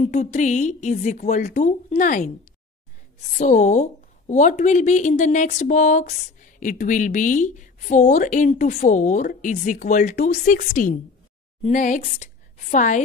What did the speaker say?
Into 3 is equal to 9. So, what will be in the next box? It will be 4 into 4 is equal to 16. Next, 5.